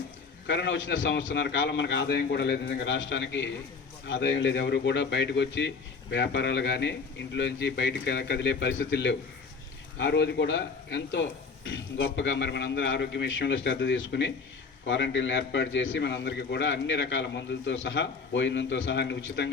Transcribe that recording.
Corona వచ్చిన సంవత్సరాల కాలం మనకు ఆదాయం కూడా లేదు. నిజంగా రాష్ట్రానికి ఆదాయం లేదు. ఎవరు కూడా బయటకు వచ్చి వ్యాపారాలు కానీ ఇంట్లోంచి బయటకు కదిలే పరిస్థితులు లేవు. ఆ రోజు కూడా ఎంతో గొప్పగా మరి మనందరి ఆరోగ్యం విషయంలో శ్రద్ధ తీసుకుని క్వారంటైన్లు ఏర్పాటు చేసి మనందరికీ కూడా అన్ని రకాల మందులతో సహా భోజనంతో సహా అన్ని ఉచితంగా.